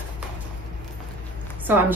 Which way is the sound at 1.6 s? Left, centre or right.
Centre.